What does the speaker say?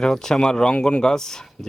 এটা হচ্ছে আমার রঙ্গন গাছ।